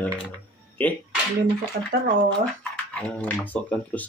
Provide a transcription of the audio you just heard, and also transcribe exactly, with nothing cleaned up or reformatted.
Okey. Boleh masukkan terus. Ah, masukkan terus.